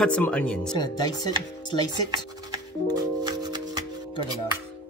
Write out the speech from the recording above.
Cut some onions. I'm gonna dice it, slice it. Good enough.